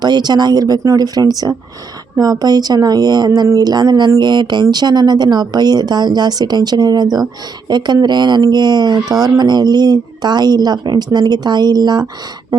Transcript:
ಅಪ್ಪಾಜಿ ಚೆನ್ನಾಗಿರ್ಬೇಕು ನೋಡಿ ಫ್ರೆಂಡ್ಸ್. ನಮ್ಮ ಅಪ್ಪಾಜಿ ಚೆನ್ನಾಗಿ ನನಗಿಲ್ಲ ಅಂದರೆ ನನಗೆ ಟೆನ್ಷನ್ ಅನ್ನೋದೇ ನಮ್ಮ ಅಪ್ಪಾಜಿ ಜಾಸ್ತಿ ಟೆನ್ಷನ್ ಇರೋದು. ಯಾಕಂದರೆ ನನಗೆ ತವ್ರ ಮನೆಯಲ್ಲಿ ತಾಯಿ ಇಲ್ಲ ಫ್ರೆಂಡ್ಸ್, ನನಗೆ ತಾಯಿ ಇಲ್ಲ.